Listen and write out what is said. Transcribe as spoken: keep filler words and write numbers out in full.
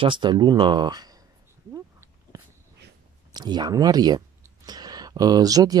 Această lună ianuarie, zodia.